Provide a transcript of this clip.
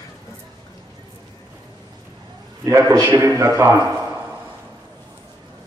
Miaka 25.